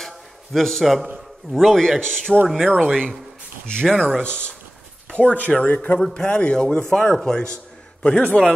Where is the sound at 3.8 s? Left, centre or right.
Centre.